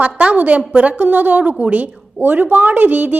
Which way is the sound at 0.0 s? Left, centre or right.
Right.